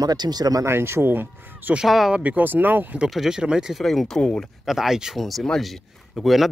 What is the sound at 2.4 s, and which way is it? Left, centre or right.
Speech, right.